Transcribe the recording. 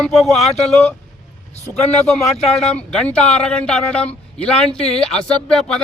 పొగు ఆటలు, సుకన్యతో మాట్లాడడం, గంట అరగంట అనడం, ఇలాంటి అసభ్య పద.